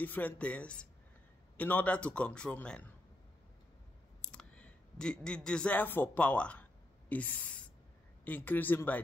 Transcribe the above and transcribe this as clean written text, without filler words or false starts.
Different things in order to control men. The desire for power is increasing by